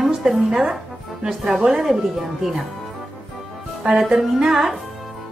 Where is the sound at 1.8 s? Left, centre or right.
Centre.